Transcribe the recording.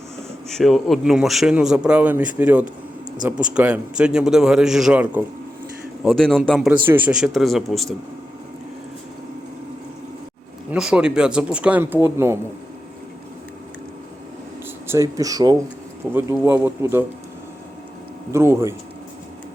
Ще одну машину заправимо і вперед запускаємо. Сьогодні буде в гаражі жарко. Один он там працює, ще три запустимо. Ну що, ребят, запускаємо по одному. Цей пішов, повидував оттуда другий.